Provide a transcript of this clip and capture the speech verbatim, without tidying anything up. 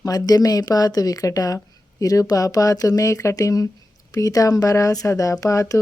మధ్యమే పాతు వికట విరూపా పాతు మే కటిం పీతాంబర సదా పాతు.